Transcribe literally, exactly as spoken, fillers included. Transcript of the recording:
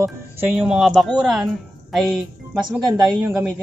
Sa inyong mga bakuran ay mas maganda yun yung gamitin.